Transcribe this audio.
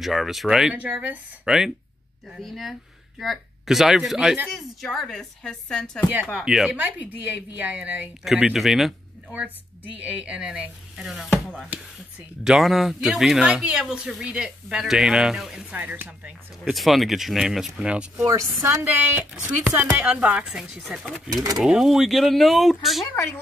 Jarvis, right? Donna Jarvis. Right? Davina Because Mrs. Jarvis has sent a box. Yeah. It might be Davina. Could be Davina. Or it's Danna. I don't know. Hold on. Let's see. Donna, Davina. We might be able to read it better Dana. On a note inside or something. So it's fun to get your name mispronounced. For Sunday, Sweet Sunday unboxing, she said. Oh, oh, we get a note. Her handwriting